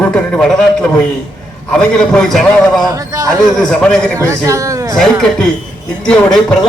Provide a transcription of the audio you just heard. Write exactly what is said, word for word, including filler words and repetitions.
கூட்டணி வடநாட்டில் போய் அவங்கள போய் சனாதனம் அது இது சமநீதினு பேசி சைக்கட்டி இந்தியாவுடைய பிரதம.